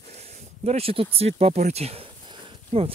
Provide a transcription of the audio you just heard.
До речі, тут цвіт папороті. Ну, от.